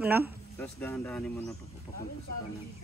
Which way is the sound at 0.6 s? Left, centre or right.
Centre.